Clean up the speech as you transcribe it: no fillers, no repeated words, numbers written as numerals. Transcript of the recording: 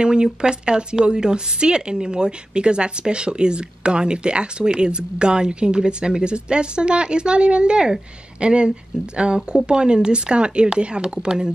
And when you press LTO, you don't see it anymore because that special is gone. If they ask for it, it's gone. You can give it to them because it's not even there. And then coupon and discount, if they have a coupon and